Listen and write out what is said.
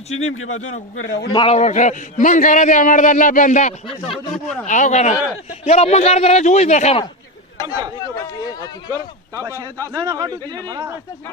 چې نیم کې به دونه کوکر راوړي. مړه ورکړه من کاره دی مړ د الله بنده. او کنه یاره من کاره درته وای د خیمه. نه نه غټو دي.